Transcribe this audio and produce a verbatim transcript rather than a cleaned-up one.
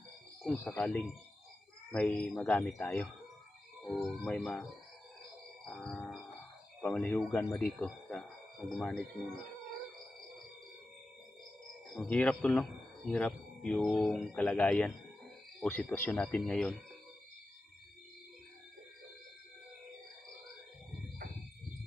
Kung sakaling may magamit tayo o may ma uh, pamalihugan ma dito sa mag-manage muna. Ang hirap tol, no? Hirap yung kalagayan o sitwasyon natin ngayon.